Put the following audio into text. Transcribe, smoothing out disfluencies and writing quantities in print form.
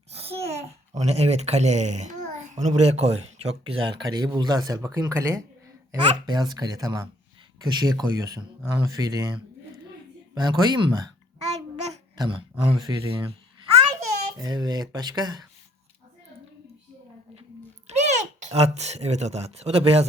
Onu evet kale. Onu buraya koy. Çok güzel. Kaleyi buldu Asel. Bakayım kale. Evet, beyaz kale, tamam. Köşeye koyuyorsun. Aferin. Ben koyayım mı? Anne. Tamam. Aferin. Evet, başka? At. Evet, o da at. O da beyaz.